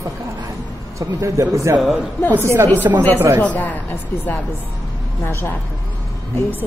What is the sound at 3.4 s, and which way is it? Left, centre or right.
A woman's voice, left.